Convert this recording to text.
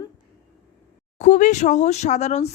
খুবই সহজ সাধারণ।